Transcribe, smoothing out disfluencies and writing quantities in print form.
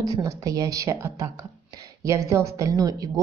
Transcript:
Настоящая атака. Я взял стальную иголку.